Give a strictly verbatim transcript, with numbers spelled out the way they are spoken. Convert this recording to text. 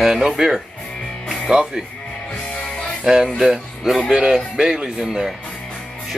And no beer, coffee, and a little bit of Bailey's in there.